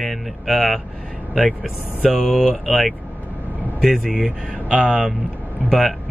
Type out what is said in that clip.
Been like so like busy, but